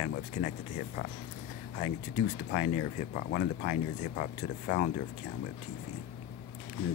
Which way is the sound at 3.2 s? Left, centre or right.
Left.